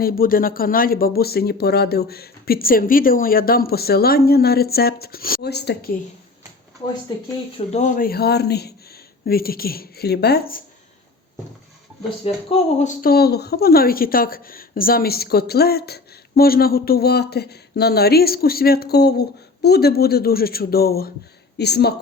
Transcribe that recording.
Буде на каналі Бабусині поради. Під цим відео я дам посилання на рецепт. Ось такий чудовий, гарний, такий хлібець до святкового столу, або навіть і так замість котлет можна готувати на нарізку святкову. Буде дуже чудово. І смак.